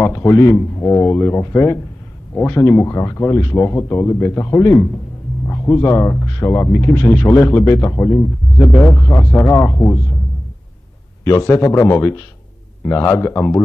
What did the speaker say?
חולים או לרופא, או שאני מוכרח כבר לשלוח אותו לבית החולים. אחוז של המקרים שאני שולח לבית החולים זה בערך 10%. יוסף אברמוביץ', נהג אמבולנס.